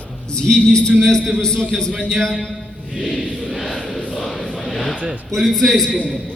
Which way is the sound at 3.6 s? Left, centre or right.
Left.